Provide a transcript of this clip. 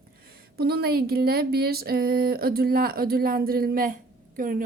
Bununla ilgili bir ödüllendirilme görünüyor.